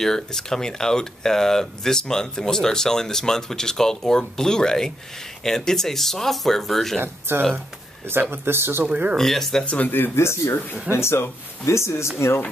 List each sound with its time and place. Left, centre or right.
0.0 s speech: centre
7.0 s speech: right
8.8 s speech: right
9.1 s speech: centre
9.7 s speech: left